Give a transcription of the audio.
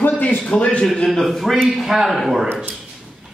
Put these collisions into three categories.